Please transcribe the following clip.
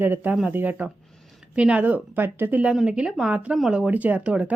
ചെയ്തെടുത്താൽ മതി കേട്ടോ. പിന്നെ അത് പറ്റത്തില്ല എന്നുണ്ടെങ്കിൽ മാത്രം മുളക് പൊടി ചേർത്ത് കൊടുക്കുക.